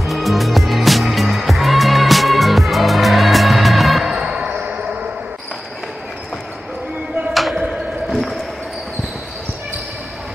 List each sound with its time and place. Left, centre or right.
0.0 s music: centre
4.1 s music: centre
7.5 s a sound: centre